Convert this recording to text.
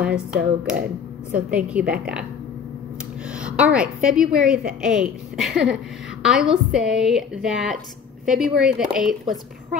Was so good. So thank you, Becca. All right, February the 8th. I will say that February the 8th was